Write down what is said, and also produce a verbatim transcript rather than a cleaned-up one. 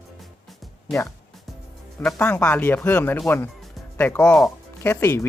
เนี่ย แล้วตั้ง barrier เพิ่มนะทุกคน แต่ก็แค่สี่วิ